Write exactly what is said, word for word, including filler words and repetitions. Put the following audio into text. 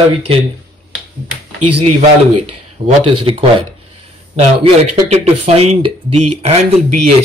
We can easily evaluate what is required. Now we are expected to find the angle B A.